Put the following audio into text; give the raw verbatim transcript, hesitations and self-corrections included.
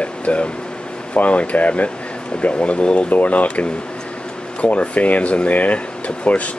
Um, filing cabinet. I've got one of the little door knocking corner fans in there to push.